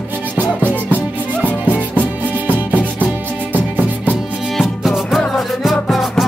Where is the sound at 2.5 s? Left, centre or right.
Right.